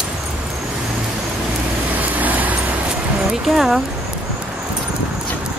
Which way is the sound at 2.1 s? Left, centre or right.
Right.